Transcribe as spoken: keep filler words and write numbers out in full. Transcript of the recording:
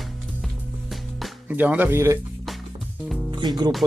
Andiamo ad aprire qui il gruppo.